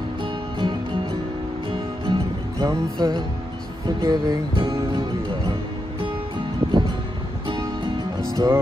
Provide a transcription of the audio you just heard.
Giving comfort, forgiving who we are. Our story.